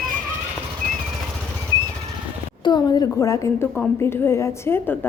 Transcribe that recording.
তো আমাদের ঘোরা কিন্তু কমপ্লিট হয়ে গেছে। তো।